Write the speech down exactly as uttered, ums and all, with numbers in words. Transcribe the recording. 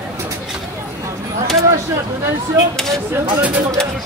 Arkadaşlar dönersi yok, dönersi yok.